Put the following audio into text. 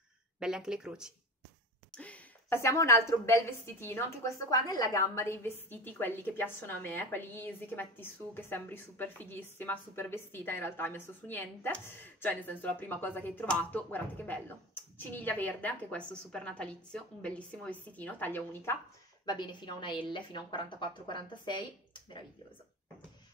Belle anche le croci. Passiamo a un altro bel vestitino, anche questo qua nella gamma dei vestiti, quelli che piacciono a me, quelli easy che metti su, che sembri super fighissima, super vestita, in realtà hai messo su niente, cioè nel senso la prima cosa che hai trovato, guardate che bello. Ciniglia verde, anche questo super natalizio, un bellissimo vestitino, taglia unica, va bene fino a una L, fino a un 44-46, meraviglioso.